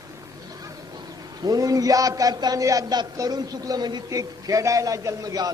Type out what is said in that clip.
म्हणून या करताना एकदा करून चुकलं म्हणजे ते फेडायला जन्म घ्यावा.